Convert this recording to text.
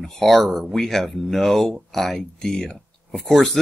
Horror, we have no idea. Of course,